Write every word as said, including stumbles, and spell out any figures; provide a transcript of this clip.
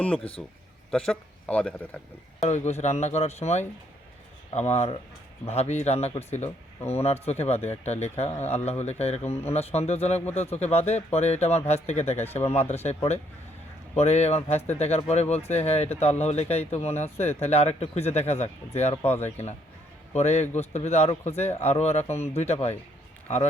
অন্য কিছু। দর্শক, আমাদের হাতে থাকবেন। আর ওই গোশ রান্না করার সময় আমার ভাবি রান্না করছিল, ওনার চোখে বাঁধে একটা লেখা, আল্লাহ লেখা, এরকম ওনার সন্দেহজনক মতো চোখে বাঁধে। পরে এটা আমার ভাইস থেকে দেখায়, সে আবার মাদ্রাসায় পড়ে। পরে আমার ভাইস্তে দেখার পরে বলছে, হ্যাঁ এটা তো আল্লাহ লেখাই তো মনে হচ্ছে, তাহলে আরেকটু খুঁজে দেখা যাক যে আর পাওয়া যায় কিনা। পরে গোস্তের ভিতরে আরও খোঁজে, আরও এরকম দুইটা পায়, আরও।